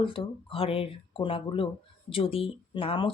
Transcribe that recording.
বলতো ঘরের কোনাগুলো যদি না।